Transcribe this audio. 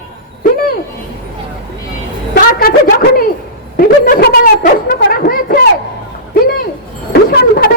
তিনি তার কাছে যখনই বিভিন্ন সময়ে প্রশ্ন করা হয়েছে, তিনি ভীষণভাবে।